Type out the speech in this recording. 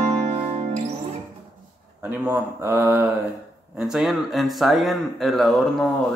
Ánimo, ensayen el adorno.